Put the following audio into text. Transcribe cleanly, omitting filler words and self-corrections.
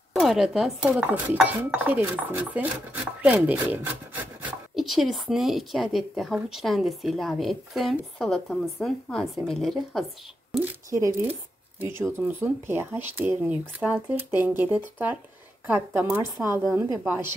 Bu arada salatası için kerevizimizi rendeleyelim. İçerisine 2 adet de havuç rendesi ilave ettim. Salatamızın malzemeleri hazır. Kereviz vücudumuzun pH değerini yükseltir, dengede tutar, kalp damar sağlığını ve bağışıklık